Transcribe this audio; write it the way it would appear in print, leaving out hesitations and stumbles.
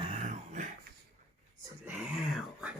เสร็จแล้ว